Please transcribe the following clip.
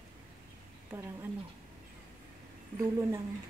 Parang ano, dulo ng